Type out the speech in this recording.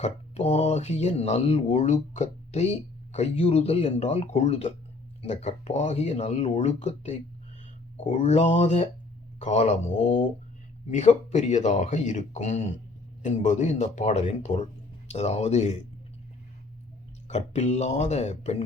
கற்பாகிய நல் ஒழுக்கத்தை கையுறுதல் என்றால் கொள்ளுதல். இந்த கற்பாகிய நல் ஒழுக்கத்தை கொள்ளாத காலமோ மிக பெரியதாக இருக்கும் என்பது இந்த பாடலின் பொருள். அதாவது கற்பில்லாத பெண்கள்.